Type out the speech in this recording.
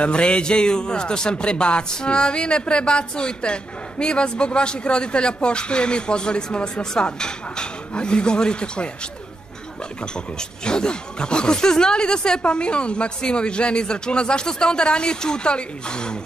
Vređaju što sam prebacio. A vi ne prebacujte. Mi vas zbog vaših roditelja poštujemo i pozvali smo vas na svadbu. A vi govorite koješta. Kako koješta? Da. Kako Ako ste znali da se Epaminond Maksimović ženi iz računa, zašto ste onda ranije ćutali?